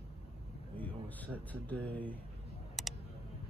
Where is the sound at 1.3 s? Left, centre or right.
Centre.